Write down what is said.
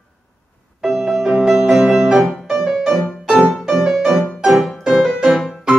(no speech)